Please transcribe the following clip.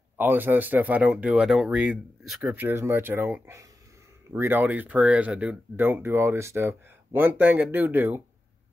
All this other stuff I don't do. I don't read scripture as much. I don't read all these prayers. I don't do all this stuff. One thing I do do.